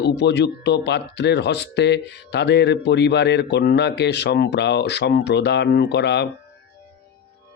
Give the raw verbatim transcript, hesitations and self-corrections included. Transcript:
উপযুক্ত পাত্রের হস্তে তাদের পরিবারের কন্যাকে সম্প্রদান করা।